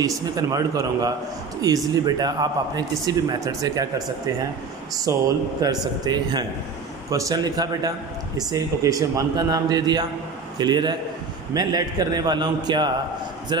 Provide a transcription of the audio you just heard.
इसमें कन्वर्ट करूँगा तो ईज़िली बेटा आप अपने किसी भी मेथड से क्या कर सकते हैं, सोल्व कर सकते हैं। क्वेश्चन लिखा बेटा, इसे इक्वेशन 1 का नाम दे दिया, क्लियर है। मैं लेट करने वाला हूँ क्या, ज़रा।